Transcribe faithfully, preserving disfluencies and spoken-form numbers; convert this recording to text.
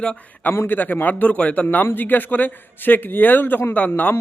এমনকি তাকে মারধর করে, তার নাম জিজ্ঞাসা করে। শেখ রিয়াজুল যখন তার নাম।